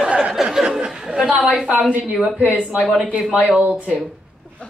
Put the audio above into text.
But now I found in you a person I want to give my all to.